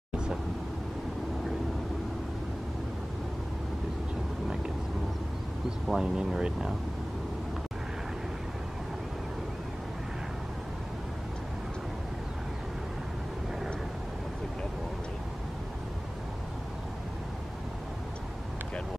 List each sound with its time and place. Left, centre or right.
5.9 s speech: centre